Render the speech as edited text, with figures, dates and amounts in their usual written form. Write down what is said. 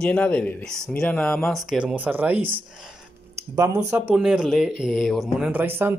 Llena de bebés. Mira nada más qué hermosa raíz. Vamos a ponerle hormona enraizante.